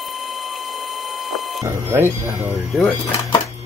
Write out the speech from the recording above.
All right, that ought to do it.